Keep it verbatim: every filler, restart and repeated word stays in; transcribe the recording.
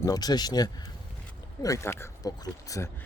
Jednocześnie. No i tak pokrótce.